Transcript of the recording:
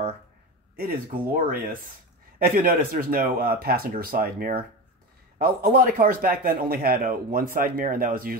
It is glorious. If you'll notice, there's no passenger side mirror. A lot of cars back then only had one side mirror, and that was usually